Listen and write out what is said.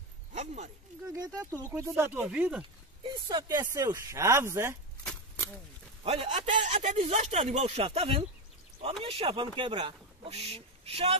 Ave Maria. Gangueta é tu, cuida da tua vida. Isso aqui é seu Chaves, é? Olha, até desastrado igual o Chaves, tá vendo? Olha a minha chave pra não quebrar. Oxi, chave.